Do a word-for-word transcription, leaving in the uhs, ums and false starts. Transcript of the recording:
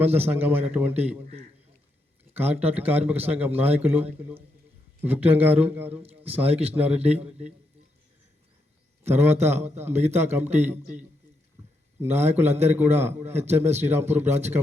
అనుబంధ సంఘమైనటువంటి కాంట్రాక్ట్ కార్మిక సంఘం నాయకులు విక్రమ్ గారు, సాయి కృష్ణారెడ్డి, తర్వాత మిగతా కమిటీ నాయకులందరికీ కూడా హెచ్ఎంఎస్ శ్రీరాంపూర్ బ్రాంచ్.